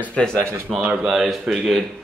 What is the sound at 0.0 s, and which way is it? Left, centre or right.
Speech, centre.